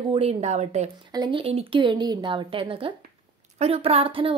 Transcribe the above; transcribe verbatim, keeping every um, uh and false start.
കൂടെ ഉണ്ടാവട്ടെ, അല്ലെങ്കിൽ എനിക്ക് വേണ്ടി ഉണ്ടാവട്ടെ എന്നൊക്കെ ഒരു പ്രാർത്ഥന.